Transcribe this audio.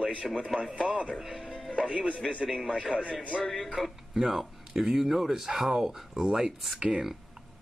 With my father while he was visiting my cousins. Now, if you notice how light skin